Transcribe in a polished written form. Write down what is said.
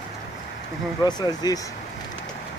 Просто здесь.